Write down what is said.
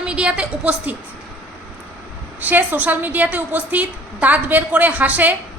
মিডিয়াতে উপস্থিত, সে সোশ্যাল মিডিয়াতে উপস্থিত, দাঁত বের করে হাসে।